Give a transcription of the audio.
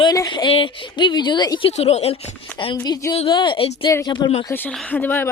Böyle bir videoda iki tur yani videoda editleyerek yaparım arkadaşlar. Hadi bay bay.